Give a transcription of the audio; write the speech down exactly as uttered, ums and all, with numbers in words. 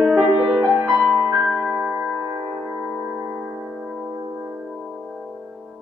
(no speech)